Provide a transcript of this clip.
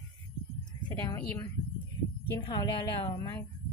แสดงว่าอิ่ม กินข้าวแล้วแล้วมา